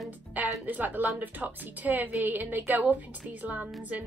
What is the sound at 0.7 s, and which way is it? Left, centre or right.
A woman's voice, right.